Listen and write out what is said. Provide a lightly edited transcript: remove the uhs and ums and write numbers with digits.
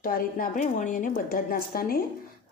તો આ રીતના આપણે વણી અને બધા જ નાસ્તાને.